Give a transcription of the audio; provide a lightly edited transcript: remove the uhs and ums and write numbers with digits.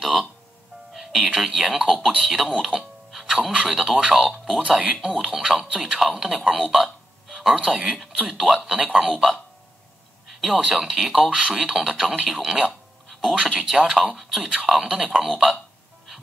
得。一只沿口不齐的木桶，盛水的多少不在于木桶上最长的那块木板，而在于最短的那块木板。要想提高水桶的整体容量，不是去加长最长的那块木板。